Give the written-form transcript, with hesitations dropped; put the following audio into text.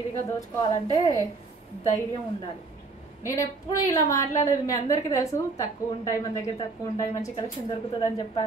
ఇదిగా దోచుకోవాలంటే ధైర్యం ఉండాలి. నేను ఎప్పుడు ఇలా మాట్లాడేది మీ అందరికీ తెలుసు. తక్కువ ఉంటాయి మన దగ్గర, తక్కువ ఉంటాయి, మంచి కలెక్షన్ దొరుకుతుంది అని చెప్పాను.